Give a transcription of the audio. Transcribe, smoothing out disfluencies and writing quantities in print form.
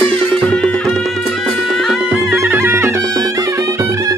(no speech)